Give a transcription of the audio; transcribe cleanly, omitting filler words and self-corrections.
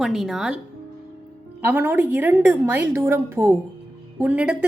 பண்ணினால் அவனோடு 2 மைல் தூரம் போ. உன்னிடத்தில்.